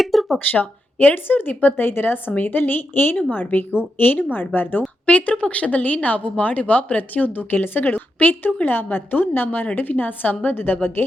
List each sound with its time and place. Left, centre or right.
0.0 s a sound: centre
0.3 s a woman's voice: left
5.0 s a woman's voice: left